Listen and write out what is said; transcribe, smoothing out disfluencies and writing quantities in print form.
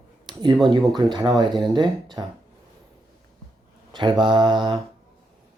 1번, 2번 그림 다 나와야 되는데, 자, 잘 봐.